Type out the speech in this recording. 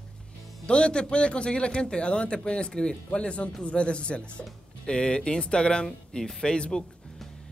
¿Dónde te puede conseguir la gente? ¿A dónde te pueden escribir? ¿Cuáles son tus redes sociales? Instagram y Facebook.